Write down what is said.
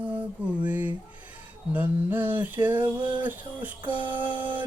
ನನ್ನ ಶವ ಸಂಸ್ಕಾರ.